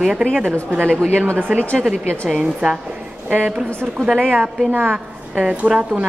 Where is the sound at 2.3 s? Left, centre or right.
Right.